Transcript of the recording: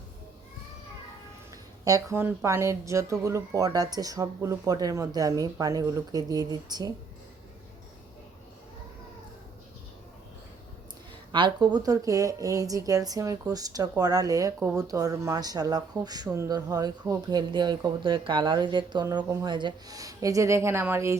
এখন পানির যতগুলো পট আছে সবগুলো পটের মধ্যে আমি পানিগুলোকে দিয়ে দিচ্ছি। আর কবুতরকে এই যে ক্যালসিয়ামের কোর্সটা করালে কবুতর মাশাআল্লাহ খুব সুন্দর হয়, খুব হেলদি হয়, কবুতরের কালারই দেখতে অন্যরকম হয়ে যায়। এই যে দেখেন আমার এই